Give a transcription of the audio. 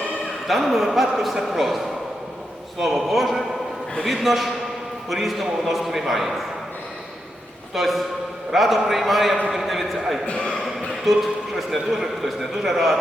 В даному випадку все просто. Слово Боже, відповідно ж, по-різному воно сприймається. Хтось радо приймає, потім дивиться, ай, тут щось не дуже, хтось не дуже радо.